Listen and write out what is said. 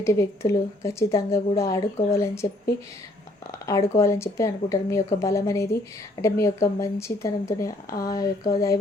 వ్యక్తులు ఖచ్చితంగా కూడా ఆడుకోవాలని చెప్పి అనుకుంటారు. మీ యొక్క బలం అనేది అంటే మీ యొక్క మంచితనంతోనే ఆ యొక్క దైవ.